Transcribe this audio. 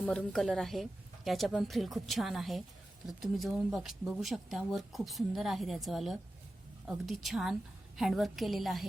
मरून कलर आहे, याच्या पण फ्रिल खूप छान आहे. तर तुम्ही जवळून बघू शकता, वर्क खूप सुंदर आहे त्याचंवालं, अगदी छान हँडवर्क केलेलं आहे.